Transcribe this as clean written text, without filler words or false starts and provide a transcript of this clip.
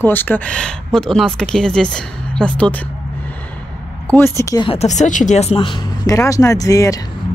Кошка. Вот у нас какие здесь растут кустики. Это все чудесно. Гаражная дверь.